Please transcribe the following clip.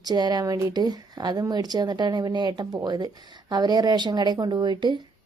തരാൻ വേണ്ടിയിട്ട്. അത് മേടിച്ച് തന്നിട്ടാണ് പിന്നെ ഏട്ടൻ പോയത്. അവരെ റേഷൻ കടയിൽ കൊണ്ടുപോയിട്ട്.